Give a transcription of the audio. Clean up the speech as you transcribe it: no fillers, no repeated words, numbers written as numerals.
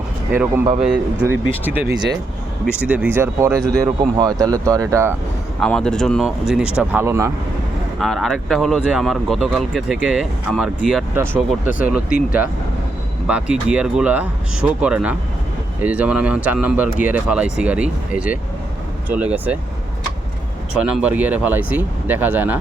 এরকমভাবে যদি বৃষ্টিতে ভিজে, বৃষ্টিতে ভিজার পরে যদি এরকম হয় তাহলে তো আর এটা আমাদের জন্য জিনিসটা ভালো না। আর আরেকটা হলো যে আমার গতকালকে থেকে আমার গিয়ারটা শো করতেছে হলো 3টা, বাকি গিয়ারগুলা শো করে না। এই যে যেমন আমি এখন 4 নম্বর গিয়ারে ফালাইছি গাড়ি, এই যে চলে গেছে। 6 নম্বর গিয়ারে ফালাইছি, দেখা যায় না।